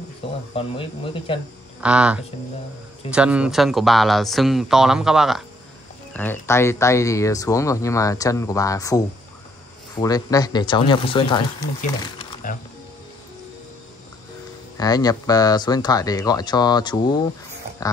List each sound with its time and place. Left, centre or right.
0.6 s speech: centre
1.8 s speech: centre
6.4 s speech: centre
12.0 s a sound: centre
14.8 s speech: centre